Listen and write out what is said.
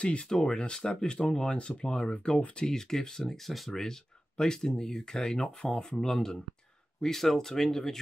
Tee Store is an established online supplier of golf tees, gifts and accessories based in the UK, not far from London. We sell to individual